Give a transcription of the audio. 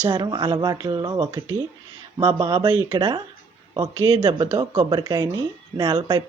ఆచారం అలవాట్లలో ఒకటి. మా బాబాయ్ ఇక్కడ ఒకే దెబ్బతో కొబ్బరికాయని నేలపై.